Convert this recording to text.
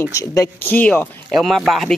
Daqui, ó, é uma Barbie.